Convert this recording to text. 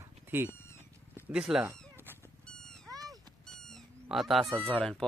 ठीक दिसला. आता असाच झाला.